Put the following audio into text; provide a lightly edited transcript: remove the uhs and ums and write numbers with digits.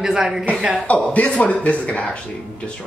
Designer Kit Kat. Oh, this one, this is gonna actually destroy.